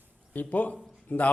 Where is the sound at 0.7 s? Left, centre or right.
Left.